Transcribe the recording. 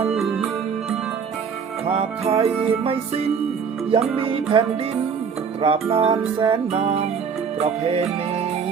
หากไทยไม่สิ้นยังมีแผ่นดิน ตราบนานแสนนาน ประเพณี